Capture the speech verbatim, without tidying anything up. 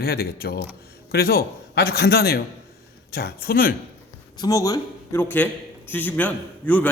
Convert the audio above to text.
해야 되겠죠. 그래서 아주 간단해요. 자, 손을 주먹을 이렇게 쥐시면 요.